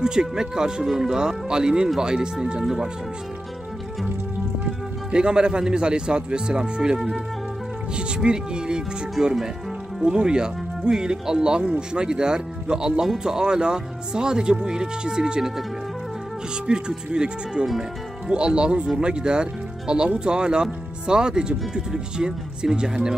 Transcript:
3 ekmek karşılığında Ali'nin ve ailesinin canını bağışlamıştı. Peygamber Efendimiz Aleyhisselatü Vesselam şöyle buyurur. Hiçbir iyiliği küçük görme. Olur ya bu iyilik Allah'ın hoşuna gider ve Allahu Teala sadece bu iyilik için seni cennete koyar. Hiçbir kötülüğü de küçük görme. Bu Allah'ın zoruna gider. Allahu Teala sadece bu kötülük için seni cehenneme